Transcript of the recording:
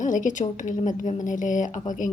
ಅದಕ್ಕೆ ಚೌಟ್ರಿಲಿ ಮದುವೆ ಮನೇಲಿ ಅವಾಗ.